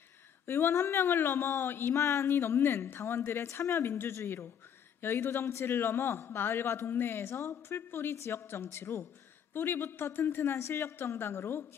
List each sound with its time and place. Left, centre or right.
0.5 s speech: left
2.0 s a man's voice: left